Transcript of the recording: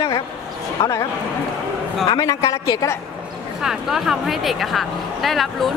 ครับ เอาหน่อยครับ เอาแม่นางการะเกดก็ได้ ค่ะ ก็ทำให้เด็กอะค่ะ ได้รับรู้